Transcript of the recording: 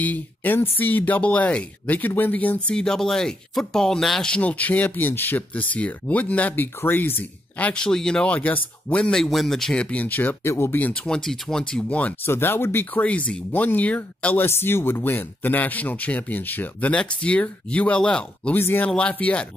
NCAA. They could win the NCAA Football National Championship this year. Wouldn't that be crazy? Actually, you know, I guess when they win the championship, it will be in 2021. So that would be crazy. 1 year, LSU would win the national championship. The next year, ULL, Louisiana Lafayette.